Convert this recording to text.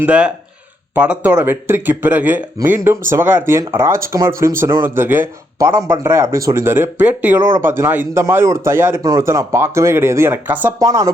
இந்த படத்தோட வெற்றிக்கு பிறகு மீண்டும் சிவகார்த்திகேயன் ராஜ்கமல் ஃபிலிம்ஸ் நிறுவனத்துக்கு படம் பண்ணுறேன் அப்படின்னு சொல்லியிருந்தார். பேட்டிகளோட பார்த்தீங்கன்னா இந்த மாதிரி ஒரு தயாரிப்பு நிறுவனத்தை நான் பார்க்கவே கிடையாது, எனக்கு கசப்பான